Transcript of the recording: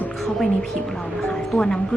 เข้าไปในผิวเรานะคะ ตัวน้ำเกลือ